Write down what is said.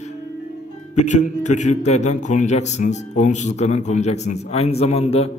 Bütün kötülüklerden korunacaksınız, olumsuzluklardan korunacaksınız. Aynı zamanda